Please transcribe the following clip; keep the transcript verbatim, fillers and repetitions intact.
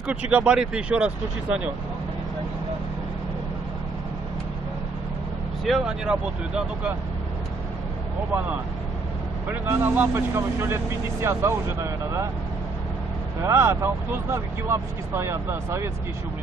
Выключи габариты еще раз, включи, Санек. Все они работают, да? Ну-ка. Оба-на. Блин, она лампочкам еще лет пятьдесят, да, уже, наверное, да? Да, там кто знает, какие лампочки стоят, да, советские еще, блин.